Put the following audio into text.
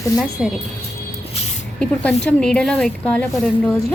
సరే. ఇప్పుడు కొంచెం నీడలో పెట్టుకోవాలి ఒక 2 రోజులు.